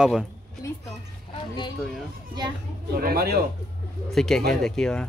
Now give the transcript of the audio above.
Ah, pues. Listo. Listo ya. Ya. Don Romario. Sí que hay gente aquí, va.